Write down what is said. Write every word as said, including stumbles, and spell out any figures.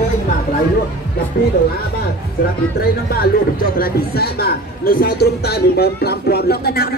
បាទតម្លៃលក់ដប់ពីរដុល្លារបាទសម្រាប់រាត្រីហ្នឹងបាទលក់បញ្ចុះតម្លៃពិសេសបាទនៅសល់ត្រឹមតែមួយម៉ឺនប្រាំពាន់ លោកកណា។